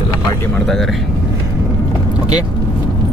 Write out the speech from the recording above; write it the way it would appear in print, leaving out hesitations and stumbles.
ಎಲ್ಲ ಪಾರ್ಟಿ ಮಾಡ್ತಾ ಇದ್ದಾರೆ. ಓಕೆ.